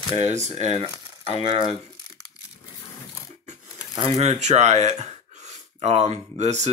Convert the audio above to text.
Is, and I'm gonna try it. This